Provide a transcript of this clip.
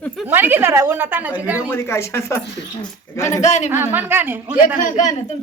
म्हण की जरा उन्हा तानाची गाणी. व्हिडिओ मध्ये काय शांत असते? म्हणा गाणे. म्हणा. हा, म्हण गाणे उन्हा तानाचे. एक गाणं.